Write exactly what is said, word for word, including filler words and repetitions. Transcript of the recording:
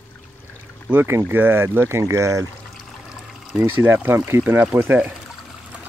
Looking good, looking good. You can see that pump keeping up with it.